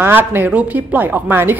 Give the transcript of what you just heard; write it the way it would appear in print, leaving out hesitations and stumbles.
ากในรูปที่ปล่อยออกมานี่